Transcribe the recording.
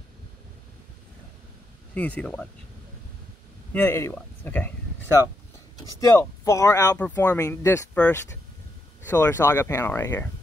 So you can see the wattage. Yeah, 80 watts. Okay, so still far outperforming this first SolarSaga panel right here.